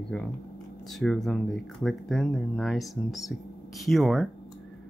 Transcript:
You go. Two of them, they clicked in, they're nice and secure.